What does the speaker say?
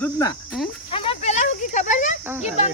જ ના. હમણાં પેલા હું કી ખબર છે કે?